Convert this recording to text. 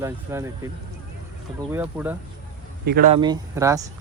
लंचला नेतील. तर बघूया पुढं. इकडं आम्ही रास.